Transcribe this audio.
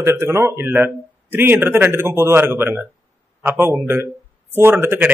எடுத்துக்கணும், இல்ல. 3ன்றது ரெண்டுத்துக்கும் பொதுவா இருக்கு பாருங்க, அப்ப உண்டு. 4ன்றது கிடையாது.